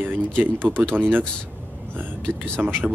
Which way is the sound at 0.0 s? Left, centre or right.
Right.